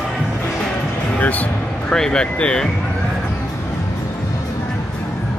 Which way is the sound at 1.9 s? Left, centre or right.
Centre.